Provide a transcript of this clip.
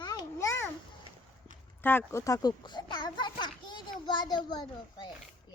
থাক, ও থাকুক। তারপর তাকিয়ে বড় বড় করে।